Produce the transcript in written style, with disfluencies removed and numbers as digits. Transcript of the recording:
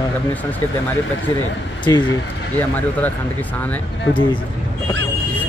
अपनी संस्कृति हमारी बची रहे। जी जी। ये हमारी उत्तराखंड की शान है। जी जी।